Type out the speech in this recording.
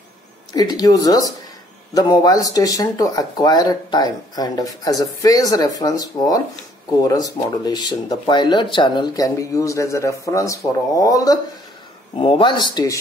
It uses the mobile station to acquire time and as a phase reference for coherence modulation. The pilot channel can be used as a reference for all the mobile stations.